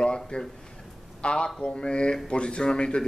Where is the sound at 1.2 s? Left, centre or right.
Left.